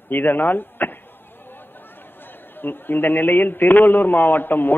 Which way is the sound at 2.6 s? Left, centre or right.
Left.